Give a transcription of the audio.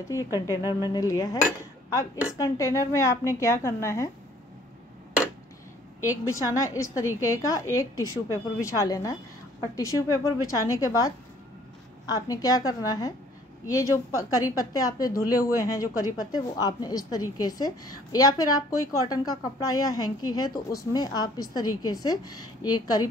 तो ये कंटेनर मैंने लिया है। अब इस कंटेनर में आपने क्या करना है, एक बिछाना इस तरीके का एक टिश्यू पेपर बिछा लेना है। और टिश्यू पेपर बिछाने के बाद आपने क्या करना है, ये जो करी पत्ते आपने धुले हुए हैं, जो करी पत्ते, वो आपने इस तरीके से, या फिर आप कोई कॉटन का कपड़ा या हैंकी है तो उसमें आप इस तरीके से ये करी।